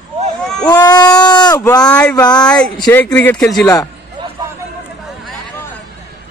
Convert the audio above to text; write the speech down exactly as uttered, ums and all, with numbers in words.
ও ভাই ভাই, সে ক্রিকেট খেলছিলা।